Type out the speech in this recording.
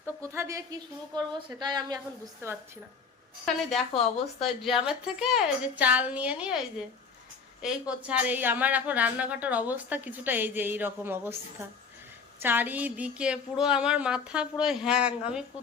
তো কোথা দিয়ে কি শুরু করব সেটাই আমি এখন বুঝতে পারছি না। এখানে দেখো অবস্থা, ড্রামের থেকে এই যে চাল নিয়ে নিয়ে এই যে এই করছে। আর এই আমার এখন রান্নাঘরটার অবস্থা কিছুটা এই যে এই রকম অবস্থা, চারিদিকে পুরো আমার মাথা পুরো হ্যাং। আমি।